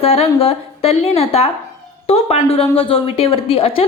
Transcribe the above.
रंग, तल्लीनता. तो पांडुरंग जो विटेवरती अचल.